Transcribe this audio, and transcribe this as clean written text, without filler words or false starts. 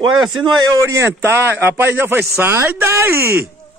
Ué, se não é eu orientar, rapaz, eu falei, sai daí!